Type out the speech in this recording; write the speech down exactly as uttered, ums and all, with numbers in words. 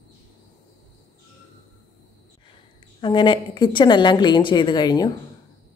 അങ്ങനെ കിച്ചണെല്ലാം ക്ലീൻ ചെയ്ത് കഴിഞ്ഞു.